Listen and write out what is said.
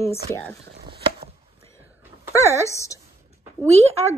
Here. First, we are